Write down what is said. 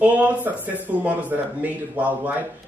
All successful models that have made it worldwide.